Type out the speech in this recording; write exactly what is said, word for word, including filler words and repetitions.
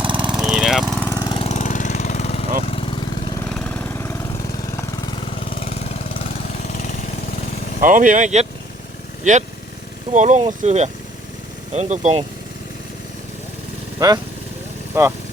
นี่นะครับ เอา เอาพี่ไหมเย็ด เย็ด คือบอกลงซื้อเพีย เอาตรงๆ ฮะ อ่ะ